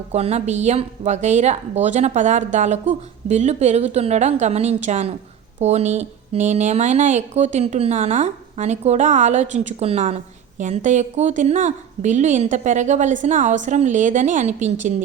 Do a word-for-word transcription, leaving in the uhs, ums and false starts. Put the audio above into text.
కొన్న బియ్యం వగైరా భోజన పదార్థాలకు బిల్లు పెరుగుతుండడం గమనించాను. పోనీ నేనేమైనా ఎక్కువ తింటున్నానా అని కూడా ఆలోచించుకున్నాను. ఎంత ఎక్కువ తిన్నా బిల్లు ఇంత పెరగవలసిన అవసరం లేదని అనిపించింది.